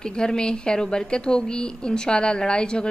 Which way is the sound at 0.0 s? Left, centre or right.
Centre.